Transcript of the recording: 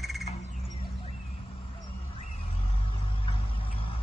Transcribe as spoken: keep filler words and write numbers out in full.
(no speech)